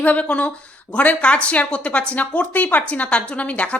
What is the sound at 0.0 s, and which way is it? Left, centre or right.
A woman's voice, left.